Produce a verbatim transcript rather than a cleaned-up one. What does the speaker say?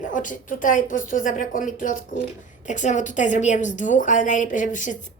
No, oczy- tutaj po prostu zabrakło mi klocku. Tak samo tutaj zrobiłem z dwóch, ale najlepiej, żeby wszyscy,